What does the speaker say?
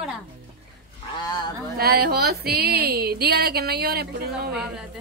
La dejó, sí. Dígale que no llore por el novio.